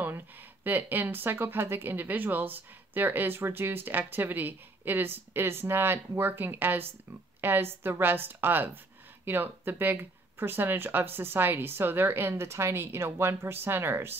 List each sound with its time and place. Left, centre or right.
0.7 s speech: right